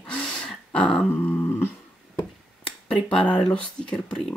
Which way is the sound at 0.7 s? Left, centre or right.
Left.